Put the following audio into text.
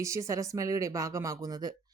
ദേശീയ സരസ് മേളയുടെ ഭാഗമാകുന്നത്.